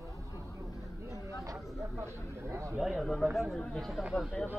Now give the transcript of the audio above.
Ya yazılacak mı? Beşiktaş varsa.